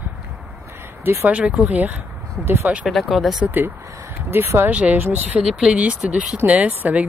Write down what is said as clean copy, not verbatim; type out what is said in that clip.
Des fois, je vais courir. Des fois, je fais de la corde à sauter. Des fois, je me suis fait des playlists de fitness avec